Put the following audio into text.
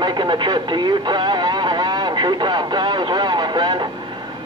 Making the trip to Utah, wall to wall, and treetop tall as well, my friend.